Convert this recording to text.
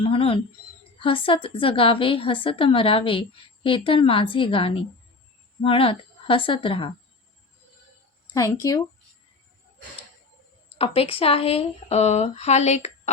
म्हणून हसत जगावे हसत मरावे हे तर माझे गाणे म्हणत हसत रहा. Thank you. अपेक्षा आहे हा लेख.